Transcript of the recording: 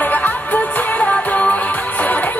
내가 아프지라도.